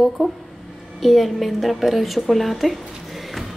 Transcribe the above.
Coco y de almendra, pero de chocolate.